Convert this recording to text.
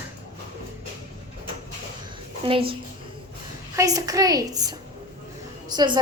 Не. Хай закриється. Все.